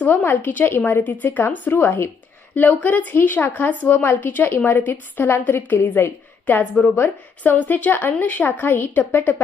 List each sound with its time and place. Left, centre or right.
0.3 s a woman's voice: left
2.6 s a woman's voice: left
6.4 s a woman's voice: left